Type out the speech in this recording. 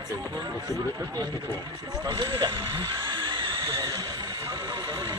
Prostě bude.